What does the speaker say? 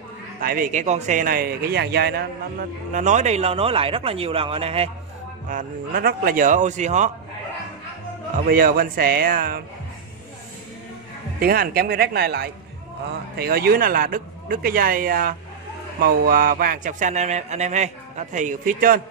Tại vì cái con xe này cái dàn dây nó nối đi nối lại rất là nhiều lần rồi nè ha. Nó rất là dở oxy hóa. Bây giờ mình sẽ tiến hành cắm cái rác này lại. Thì ở dưới này là đứt cái dây màu vàng sọc xanh anh em ha. Thì phía trên.